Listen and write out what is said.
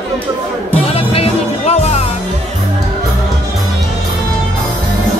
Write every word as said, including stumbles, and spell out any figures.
Todas las calles de Chihuahua.